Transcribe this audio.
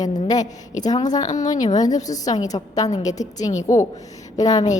였는데 이제 황산 암모늄은 흡수성이 적다는 게 특징이고, 그 다음에.